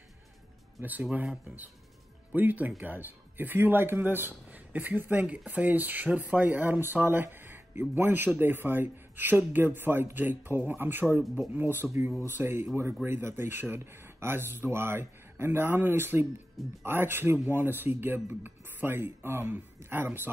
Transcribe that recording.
Let's see what happens. What do you think, guys? If you liking this, if you think FaZe should fight Adam Saleh, when should they fight? Should Gib fight Jake Paul? I'm sure most of you will say, would agree that they should, as do I. And honestly, I actually want to see Gib fight Adam Saleh.